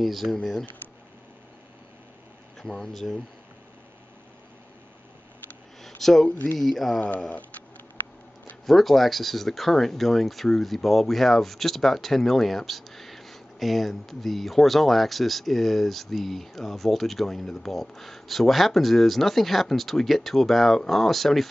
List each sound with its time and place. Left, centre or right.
0.0 s speech: centre
0.4 s speech: centre
2.6 s speech: centre
5.8 s a sound: centre
6.3 s speech: left
6.6 s speech: centre
7.0 s speech: left
8.6 s speech: centre